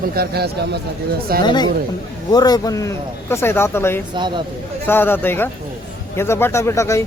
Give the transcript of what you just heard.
पण कारखान्याच कामाचा तिथं सहा नाही नाही गोर आहे. गोर आहे, पण कसं आहे दाताला हे? सहा दात आहे. सहा दात आहे का? हो. याचा बटा बिटा काही?